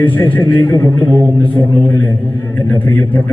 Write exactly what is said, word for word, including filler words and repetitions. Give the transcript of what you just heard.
സ്റ്റേഷനിലേക്ക് കൊണ്ടുപോകുന്ന ഷൊർണൂരിലെ എന്റെ പ്രിയപ്പെട്ട.